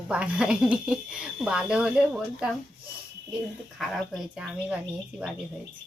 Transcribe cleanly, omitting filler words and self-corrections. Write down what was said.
বানাইনি, ভালো হলে বলতাম, কিন্তু খারাপ হয়েছে। আমি বানিয়েছি, বাজে হয়েছে।